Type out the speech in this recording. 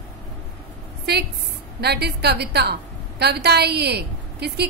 6, that is Kavita. Kavita आइए, किसकी?